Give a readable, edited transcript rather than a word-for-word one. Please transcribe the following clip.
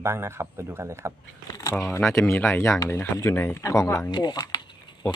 บ้างนะครับ ไปดูกันเลยครับ ก็น่าจะมีหลายอย่างเลยนะครับ อยู่ในกล่องลังนี้ โอ